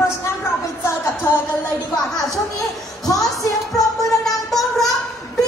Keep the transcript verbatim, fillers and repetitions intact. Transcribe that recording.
เพราะฉะนั้นเราไปเจอกับเธอกันเลยดีกว่าค่ะ ช่วงนี้ขอเสียงปรบมือดังๆต้อนรับ